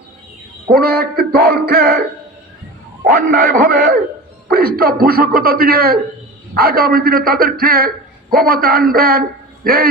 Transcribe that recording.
কোন একটি দলকে অন্যায়ভাবে পৃষ্ঠপোষকতা দিয়ে আগামী দিনে তাদেরকে ক্ষমতা আনবেন, এই।